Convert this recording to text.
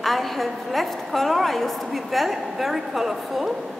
I have left color. I used to be very, very colorful.